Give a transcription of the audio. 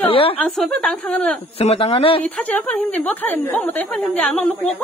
Ang somoi phan tang thangano. Somoi tangane? Thachira phan himdi, bo thai, bo mwtai phan himdi, ang nong nukhungo.